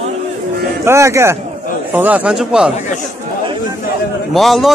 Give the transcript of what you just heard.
Ha aka, savdosi qancha bo'lib qoldi? Molni.